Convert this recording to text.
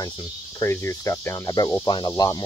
Find some crazier stuff down there. I bet we'll find a lot more.